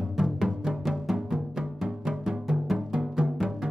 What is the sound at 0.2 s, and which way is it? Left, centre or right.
Music, centre.